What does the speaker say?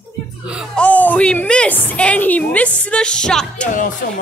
Oh, he missed, and he missed the shot.